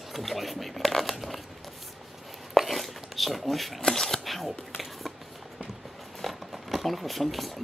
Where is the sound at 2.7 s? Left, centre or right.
Centre.